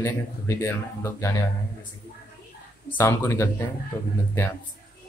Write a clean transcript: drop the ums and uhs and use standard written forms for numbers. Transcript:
थोड़ी देर में हम लोग जाने वाले हैं, जैसे कि शाम को निकलते हैं, तो अभी मिलते हैं आपसे।